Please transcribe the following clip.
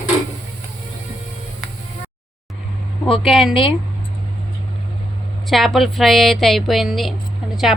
Okay అండి, చేపల fry అయితే అయిపోయింది. అంటే చేప.